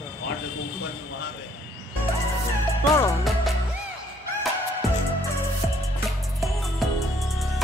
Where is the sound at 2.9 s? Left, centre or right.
Centre.